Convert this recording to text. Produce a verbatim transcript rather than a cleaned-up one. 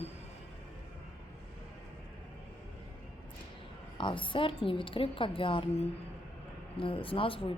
А в серпні відкрив кав'ярню з назвою.